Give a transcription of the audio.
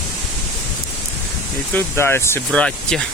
І тут далі, браття.